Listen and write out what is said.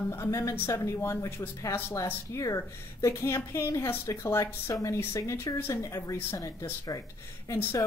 Amendment 71, which was passed last year, the campaign has to collect so many signatures in every Senate district. And so